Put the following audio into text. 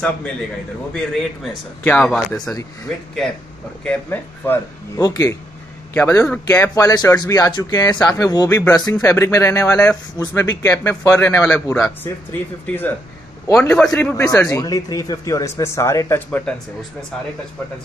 सब मिलेगा इधर, वो भी रेट में sir. क्या बात है sir ji. With cap और कैप में फर। ओके, क्या बात है। उसमें कैप वाले शर्ट्स भी आ चुके हैं साथ में, वो भी ब्रशिंग फैब्रिक में रहने वाला है, उसमें भी कैप में फर रहने वाला है पूरा। सिर्फ 350 sir. Only for 350 sir ji. Only 350। और इसमें सारे टच बटन है, उसमें सारे टच बटन।